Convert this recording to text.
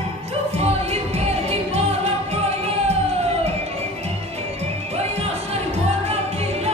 Foi verde, bola, foi, mă! Păi așa-i hora.